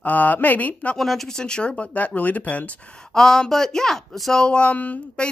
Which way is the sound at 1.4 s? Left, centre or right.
Left.